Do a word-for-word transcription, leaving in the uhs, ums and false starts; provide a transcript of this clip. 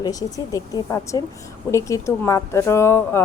এসেছি। দেখতেই পাচ্ছেন উনি কিন্তু মাত্র।